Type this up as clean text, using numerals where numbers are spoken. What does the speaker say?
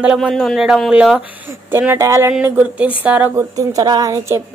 మంది ఉండడంలో తిన్న టాలెంట్ని గుర్తిస్తారా గుర్తించరా అని చెప్పి.